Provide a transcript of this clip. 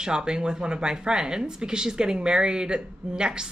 Shopping with one of my friends because she's getting married next